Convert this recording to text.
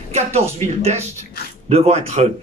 14 000 tests devant être